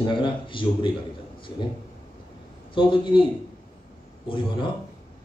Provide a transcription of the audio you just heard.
ながら非常ブレーキかけたんですよね。その時に、俺はな、